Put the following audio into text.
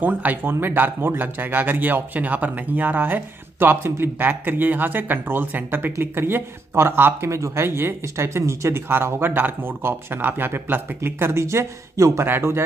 IPhone में dark mode लग जाएगा। अगर ये ऑप्शन यहाँ पर नहीं आ रहा है तो आप सिंपली बैक करिए, यहाँ से कंट्रोल सेंटर पे क्लिक करिए और आपके में जो है ये इस टाइप से नीचे दिखा रहा होगा डार्क मोड का ऑप्शन। आप यहाँ पे प्लस पे क्लिक कर दीजिए, ये ऊपर ऐड हो जाएगा।